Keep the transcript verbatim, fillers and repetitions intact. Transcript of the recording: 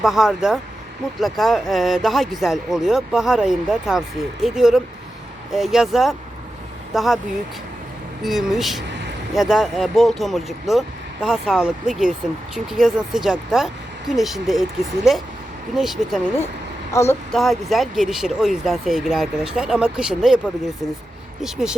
Baharda mutlaka e, daha güzel oluyor. Bahar ayında tavsiye ediyorum. E, yaza daha büyük, büyümüş ya da e, bol tomurcuklu, daha sağlıklı girsin. Çünkü yazın sıcakta güneşin de etkisiyle güneş vitamini alıp daha güzel gelişir. O yüzden sevgili arkadaşlar, ama kışın da yapabilirsiniz. Hiçbir şey.